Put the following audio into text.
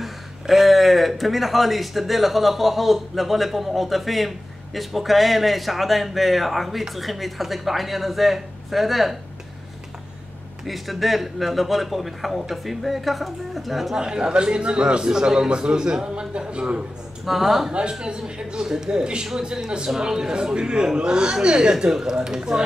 במנחה להשתדל לכל הפחות לבוא לפה מעוטפים, יש פה כאלה שעדיין בערבית צריכים להתחזק בעניין הזה, בסדר? להשתדל לבוא לפה במנחה מעוטפים וככה לאט לאט. אבל מה, ביסל על מחלוסי? מה? מה האשכנזים חיברו? קישרו את זה לנשוי או לנשוי.